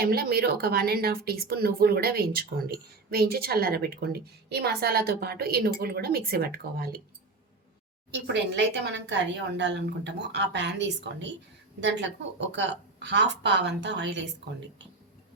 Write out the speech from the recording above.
టైంలో మీరు ఒక 1.5 టీ స్పూన్ నువ్వులు కూడా వేయించుకోండి. వేయించి చల్లారబెట్టుకోండి. ఈ మసాలాతో పాటు ఈ నువ్వులు కూడా మిక్సీ పట్టుకోవాలి. ఇప్పుడు ఎట్లయితే మనం కర్రీ వండాలనుకుంటామో ఆ ప్యాన్ తీసుకోండి. దాంట్లోకి ఒక హాఫ్ పావంతా ఆయిల్ వేసుకోండి.